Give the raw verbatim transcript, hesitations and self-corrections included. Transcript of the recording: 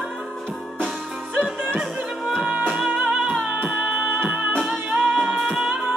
Soudain.